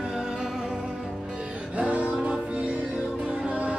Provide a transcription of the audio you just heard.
How I feel when I